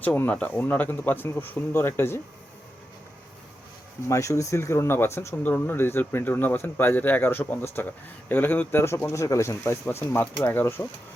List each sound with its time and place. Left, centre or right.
0.0 s speech: centre
4.1 s speech: left
5.4 s speech: left